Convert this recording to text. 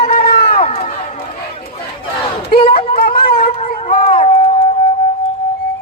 দাঁড়াও। তিলোত্তমায় উঠছে ঘর।